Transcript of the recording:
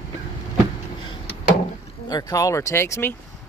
Or call or text me.